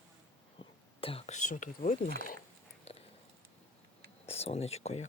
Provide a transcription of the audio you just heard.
Так, що тут видно? Сонечко як.